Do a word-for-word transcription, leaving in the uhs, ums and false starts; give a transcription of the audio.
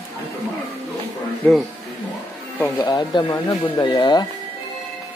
Duh, kok nggak ada, mana Bunda ya?